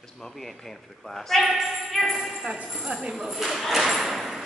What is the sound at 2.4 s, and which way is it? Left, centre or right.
Speech, centre.